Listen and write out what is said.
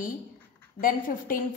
Then 15.